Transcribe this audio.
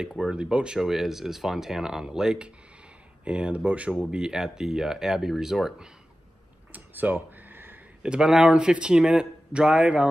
Where the boat show is Fontana on the Lake, and the boat show will be at the Abbey Resort. So it's about an hour and 15 minute drive, hour.